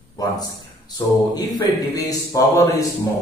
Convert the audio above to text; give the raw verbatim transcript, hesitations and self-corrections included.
One second. So if a device power is more,